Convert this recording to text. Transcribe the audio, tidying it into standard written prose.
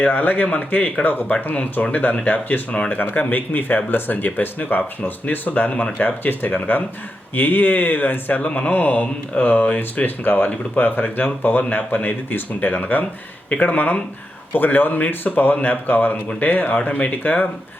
అలాగే మనకి ఇక్కడ ఒక బటన్ ఉంది చూడండి, దాన్ని ట్యాప్ చేసుకున్నామంటే కనుక make me fabulous అని చెప్పేసి ఒక ఆప్షన్ వస్తుంది. సో దాన్ని మనం ట్యాప్ చేస్తే కనుక ఏ ఏ అంశాల్లో మనం ఇన్స్పిరేషన్ కావాలి. ఇప్పుడు for example power nap అనేది తీసుకుంటే కనుక ఇక్కడ మనం ఒక 11 minutes power nap కావాలనుకుంటే ఆటోమేటిక్గా.